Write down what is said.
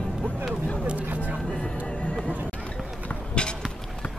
멋대로 미국에서 같이 하고 있어요.